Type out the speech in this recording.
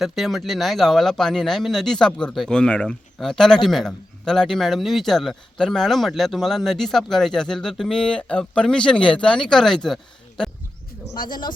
तर ते म्हटले, नाही, गावाला पाणी नाही, मी नदी साफ करतोय. कोण मॅडम? तलाठी मॅडम. तलाठी मॅडमनी विचारलं तर मॅडम म्हटल्या, तुम्हाला नदी साफ करायची असेल तर तुम्ही परमिशन घ्यायचं आणि करायचं. तर माझं नाव.